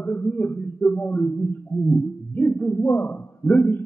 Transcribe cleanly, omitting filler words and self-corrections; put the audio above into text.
Devenir justement le discours du pouvoir, le discours.